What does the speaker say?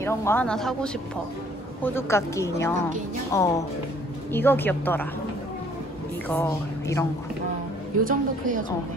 이런 거 하나 사고 싶어. 호두까기 인형. 호두까기 인형? 어. 이거 귀엽더라. 이거, 이런 거. 요 정도 크기가 좋네.